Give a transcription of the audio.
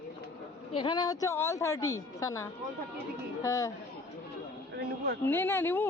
এখানে হচ্ছে অল 30 সানা। হ্যাঁ, নে না নিবু।